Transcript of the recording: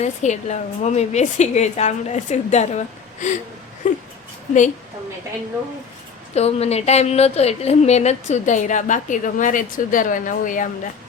નથી, એટલે મમ્મી બેસી ગઈ છે આમળા સુધારવા. નહીં? તમને ટાઈમ ન હોય. તો મને ટાઈમ નહોતો એટલે મેં નથી સુધાર્યા, બાકી તો મારે જ સુધારવાના હોય આમળા.